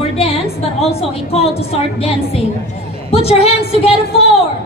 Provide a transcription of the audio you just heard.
Dance, but also a call to start dancing. Put your hands together for